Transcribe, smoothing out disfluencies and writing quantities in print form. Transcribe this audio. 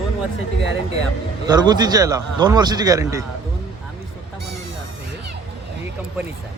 2 वर्षाची गॅरंटी आहे आपली. घरगुतीची याला 2 वर्षाची गॅरंटी. हा, दोन आम्ही स्वतः बनवलेलं असतं हे. हे कंपनीचं आहे.